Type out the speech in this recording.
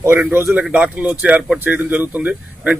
ఓ 2 రోజులకి డాక్టర్లు వచ్చి ఏర్పాటు చేయడం జరుగుతుంది. మేము.